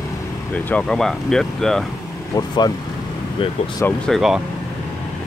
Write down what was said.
Để cho các bạn biết một phần về cuộc sống Sài Gòn.